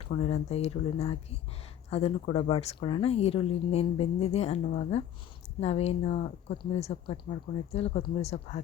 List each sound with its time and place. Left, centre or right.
0.0 s speech: left